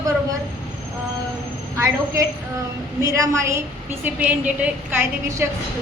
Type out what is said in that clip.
बरोबर advocate Meera Mali, PCPNDT कायदेविषयक.